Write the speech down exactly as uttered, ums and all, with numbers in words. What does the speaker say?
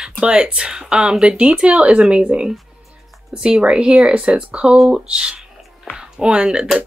But um, the detail is amazing. See right here, it says Coach on the